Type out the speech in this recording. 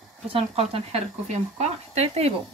وتنبقاو تنحركو فيهم هكا حتى يطيبوا.